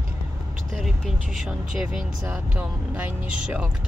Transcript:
4,59 za tą najniższy oktan.